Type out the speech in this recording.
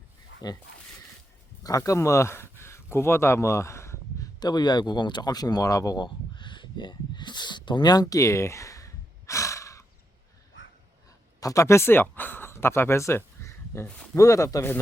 예. 가끔 뭐 구보다 뭐 WI90 조금씩 몰아보고, 예. 동양끼 답답했어요. 답답했어요. 예. 뭐가 답답했나?